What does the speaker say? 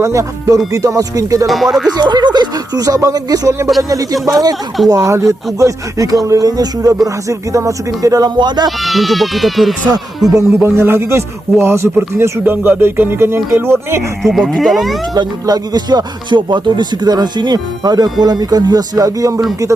Baru kita masukin ke dalam wadah guys ya. Waduh guys, susah banget guys, soalnya badannya licin banget. Wah, lihat tuh guys, ikan lelenya sudah berhasil kita masukin ke dalam wadah. Mencoba kita periksa lubang-lubangnya lagi guys. Wah, sepertinya sudah nggak ada ikan-ikan yang keluar nih. Coba kita lanjut lagi guys ya. Siapa tahu di sekitaran sini ada kolam ikan hias lagi yang belum kita